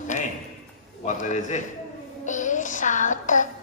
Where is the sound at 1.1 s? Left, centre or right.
Left.